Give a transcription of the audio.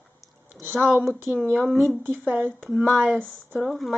João Moutinho, Midfield Maestro.